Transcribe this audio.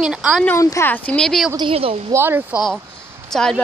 An unknown path. You may be able to hear the waterfall.